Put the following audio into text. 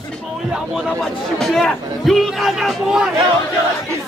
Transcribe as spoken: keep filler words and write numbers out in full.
E a mona bate de pé. E o lugar da bola é onde elas quiserem.